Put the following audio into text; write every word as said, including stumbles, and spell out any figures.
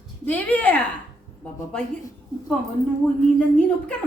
దేవి బాబా, నువ్వు నేను నేను ఒప్పుకాను.